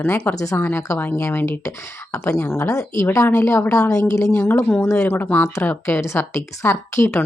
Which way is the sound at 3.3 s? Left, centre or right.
Left.